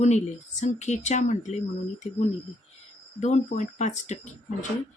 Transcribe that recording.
गुणिले संख्येच्या म्हटले म्हणून इथे गुणिले 2.5% म्हणजे.